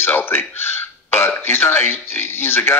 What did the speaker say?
healthy. But he's not. He's a guy.